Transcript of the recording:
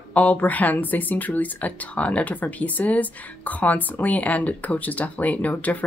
All brands, they seem to release a ton of different pieces constantly, and Coach is definitely no different.